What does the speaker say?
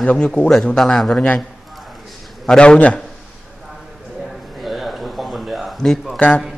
Giống như cũ để chúng ta làm cho nó nhanh. Ở đâu nhỉ? List card.